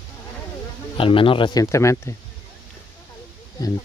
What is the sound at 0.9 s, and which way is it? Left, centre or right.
Speech, left.